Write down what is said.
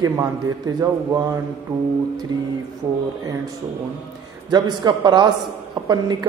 के मान देते जाओ 1 2 3 4 and so on. जब इसका परास अपन निकाल।